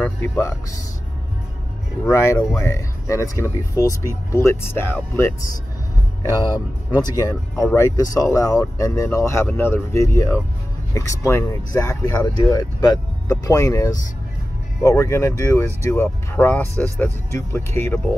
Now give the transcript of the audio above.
50 bucks right away, and it's going to be full speed blitz style, blitz. Once again, I'll write this all out and then I'll have another video explaining exactly how to do it. But the point is, what we're going to do is do a process that's duplicatable.